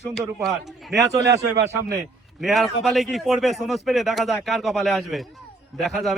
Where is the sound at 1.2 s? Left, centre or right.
Right.